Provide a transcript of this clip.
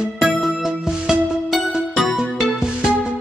(no speech)